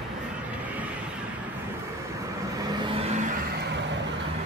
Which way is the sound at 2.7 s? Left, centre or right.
Right.